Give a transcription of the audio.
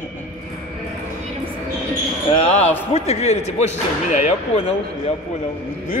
Верим в спутник. А, в спутник верите больше, чем в меня. Я понял, я понял. Ну.